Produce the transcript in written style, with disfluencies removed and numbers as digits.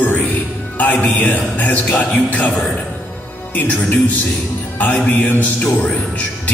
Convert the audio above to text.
Worry, IBM has got you covered. Introducing IBM Storage.